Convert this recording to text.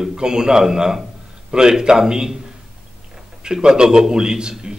Komunalna projektami, przykładowo ulic.